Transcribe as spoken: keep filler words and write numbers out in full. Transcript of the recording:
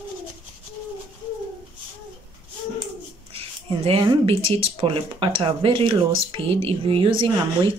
And then beat it at a very low speed. If you're using a mwiko.